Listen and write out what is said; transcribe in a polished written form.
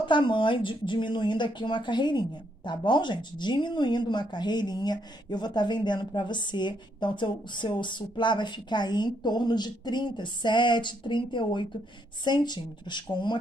Tamanho, diminuindo aqui uma carreirinha, tá bom, gente? Diminuindo uma carreirinha, eu vou estar vendendo pra você. Então, seu sousplat vai ficar aí em torno de 37, 38 centímetros, com uma